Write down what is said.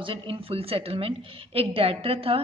In full settlement. एक debtor था।